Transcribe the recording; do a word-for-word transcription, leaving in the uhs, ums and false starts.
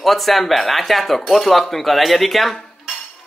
Ott szemben, látjátok? Ott laktunk a negyediken.